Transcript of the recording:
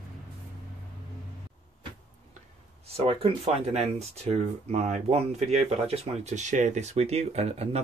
So I couldn't find an end to my wand video, but I just wanted to share this with you. Another